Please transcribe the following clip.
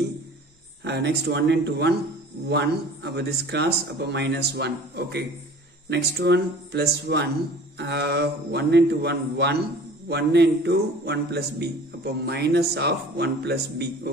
Next 1 into 1 1, அப்போ this cross, அப்போ minus 1. Okay, next one plus 1, 1 into 1 1, 1 into 1 plus b, அப்போ minus of 1 plus b.